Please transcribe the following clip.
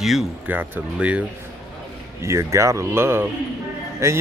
You got to live, you got to love, and